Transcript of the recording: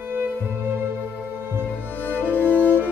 (no speech)